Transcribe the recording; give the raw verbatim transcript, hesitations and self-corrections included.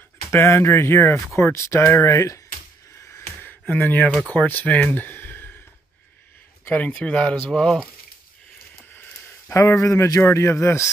Band right here of quartz diorite, and then you have a quartz vein cutting through that as well. However, the majority of this